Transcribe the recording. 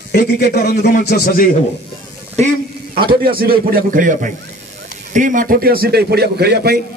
এই କ୍ରିକେଟର ରଙ୍ଗମଞ୍ଚ ସଜେଇ ହେବ। ଟିମ୍ 8ଟି ଆସିବେ ଏଇ ପଡ଼ିଆକୁ ଖେଳିବା ପାଇଁ। ଟିମ୍ 8ଟି ଆସିବେ ଏଇ ପଡ଼ିଆକୁ ଖେଳିବା ପାଇଁ।